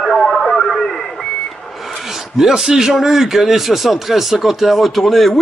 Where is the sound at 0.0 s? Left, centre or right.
Centre.